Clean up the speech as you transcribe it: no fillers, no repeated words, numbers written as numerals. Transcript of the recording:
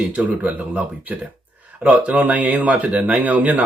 ကျုပ်တို့အတွက်လုံလောက်ပြီဖြစ်တယ်။အဲ့တော့ကျွန်တော်နိုင်ငံရေးသမားဖြစ်တယ်နိုင်ငံကိုမျက်နှာ